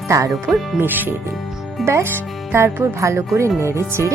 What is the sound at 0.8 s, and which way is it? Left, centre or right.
Speech, right.